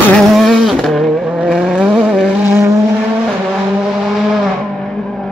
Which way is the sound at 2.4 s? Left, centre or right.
Right.